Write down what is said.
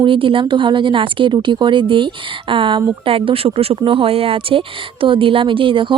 মুড়ি দিলাম, তো ভাবলাম যে না আজকে রুটি করে দিই, মুখটা একদম শুকনো শুকনো হয়ে আছে, তো দিলাম। এই যে দেখো।